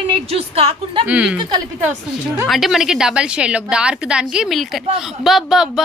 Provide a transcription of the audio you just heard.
Juice కాకుండా milk కలిపితే వస్తుంది చూడు. అంటే మనకి డబల్ షేడ్ లో డార్క్ దానికి మిల్క్. బాబా.